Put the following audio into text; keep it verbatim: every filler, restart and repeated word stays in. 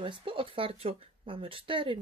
Natomiast po otwarciu mamy cztery.